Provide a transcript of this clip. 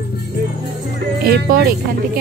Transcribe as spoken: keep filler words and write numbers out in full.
এরপর এখান থেকে।